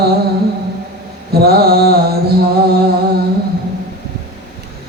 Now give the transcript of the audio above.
Radha.